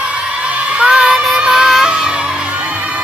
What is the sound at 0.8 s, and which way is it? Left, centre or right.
Music, right.